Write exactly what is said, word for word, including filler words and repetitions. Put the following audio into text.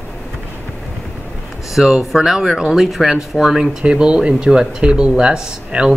So for now, we're only transforming table into a tableless, and we'll